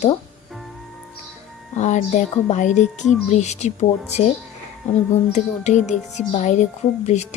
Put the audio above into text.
আর দেখো বাইরে কি বৃষ্টি পড়ছে। আমি ঘুম থেকে উঠেই দেখছি বাইরে খুব বৃষ্টি।